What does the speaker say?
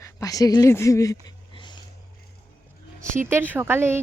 পাশে গেলে দিবে। শীতের সকালে।